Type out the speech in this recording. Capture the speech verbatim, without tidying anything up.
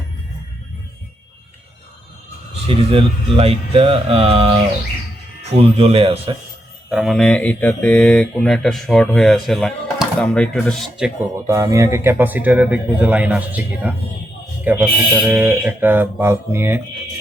সিরিজের লাইটটা ফুল জ্বলে আছে, তার মানে এটাতে কোনো একটা শর্ট হয়ে আছে লাইন। তো আমরা একটু এটা চেক করবো। তো আমি আগে ক্যাপাসিটারে দেখবো যে লাইন আসছে কিনা। ক্যাপাসিটারে একটা বাল্ব নিয়ে।